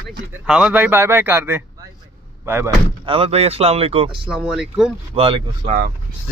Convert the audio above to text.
हामिद भाई bye bye कर दें। Bye bye. Ahmad भाई अस्सलाम वालेकुम। अस्सलाम वालेकुम। वालेकुम सलाम।